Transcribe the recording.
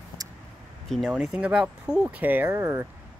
If you know anything about pool care or